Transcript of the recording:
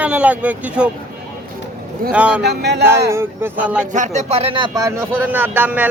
লাগবে কৃষক। দাম মেলা। যাই হোক, বেচা লাগবে তো। ছাড়তে পারে না, 900 না দাম মেলা।